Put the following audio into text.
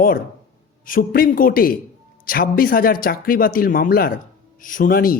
পর সুপ্রিম কোর্টে 26,000 চাকরি বাতিল মামলার শুনানি।